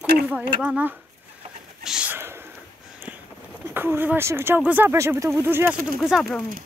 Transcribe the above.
Kurwa jebana. Kurwa, jeszcze chciał go zabrać, jakby to był duży jasno, to by go zabrał mi.